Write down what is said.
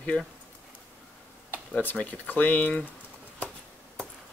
Here. Let's make it clean.